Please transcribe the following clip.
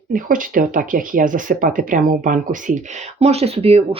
Не хочете отак, як я, засипати прямо в банку сіль. Можете собі у